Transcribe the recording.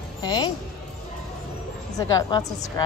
Hey? Has it got lots of scratches?